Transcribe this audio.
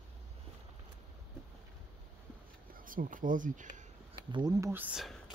So quasi Wohnbus.